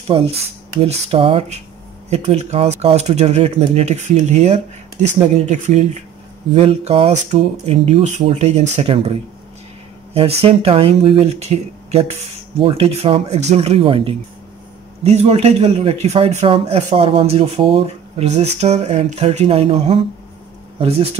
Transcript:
Pulse will start. It will cause to generate magnetic field here. This magnetic field will cause to induce voltage in secondary. At same time we will get voltage from auxiliary winding. This voltage will rectified from FR104 resistor and 39 ohm resistor.